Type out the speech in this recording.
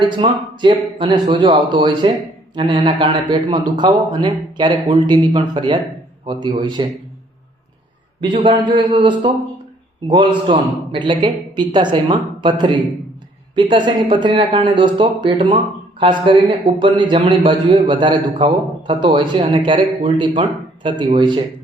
એપેન્ડિક્સમાં ચેપ અને સોજો આવતો હોય છે અને એના કારણે પેટમાં દુખાવો અને ક્યારેક ઉલટીની પણ ફરિયાદ હોતી હોય છે. બીજું કારણ જોઈએ તો દોસ્તો, ગોલસ્ટોન એટલે કે પિત્તાશયમાં પથરી. પિત્તાશયની પથરીના કારણે દોસ્તો, પેટમાં ખાસ કરીને ઉપરની જમણી બાજુએ વધારે દુખાવો થતો હોય છે અને ક્યારેક ઉલટી પણ થતી હોય છે.